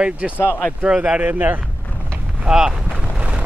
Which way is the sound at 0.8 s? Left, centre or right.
Centre.